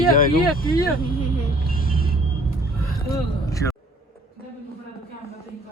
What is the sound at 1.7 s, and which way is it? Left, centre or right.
Vehicle, left.